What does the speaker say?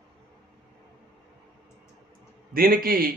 దీనికి